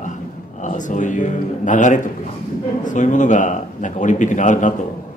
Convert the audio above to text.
そういう流れとか、そういうものがなんかオリンピックにあるなと。